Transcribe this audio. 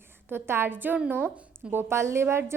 তো তার জন্য গোপাল দেবার।